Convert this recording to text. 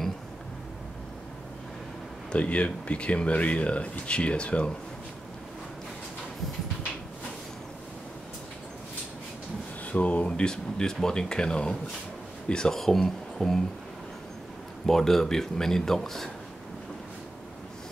The ear became very itchy as well. So this boarding kennel is a home border with many dogs.